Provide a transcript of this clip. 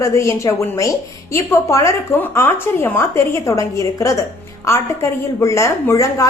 என்ற உண்மை இப்போ பலருக்கும் ஆச்சரியமா தெரிய தொடங்கி இருக்கிறது. ஆட்டுக்கறியில் உள்ள முழங்கால்.